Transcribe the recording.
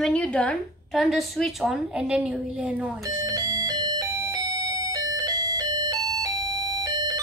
When you're done, turn the switch on and then you will hear noise.